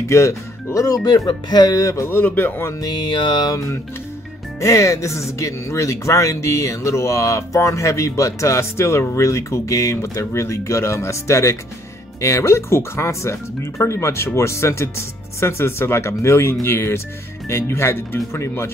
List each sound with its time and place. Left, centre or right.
0.0 s speech: left
2.0 s speech: left
2.8 s music: left
4.6 s speech: left